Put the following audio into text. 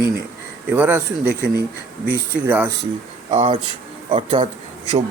মিনে। এবার আসুন দেখে নিই বৃশ্চিক রাশি আজ অর্থাৎ।